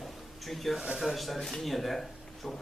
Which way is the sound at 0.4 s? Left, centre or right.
Centre.